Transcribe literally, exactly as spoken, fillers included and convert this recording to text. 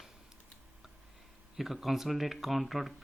ఇక కన్సల్టేట్ కాంట్రాక్ట్.